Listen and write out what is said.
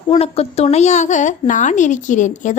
உனக்கு துணையாக நான் இருக்கிறேன்.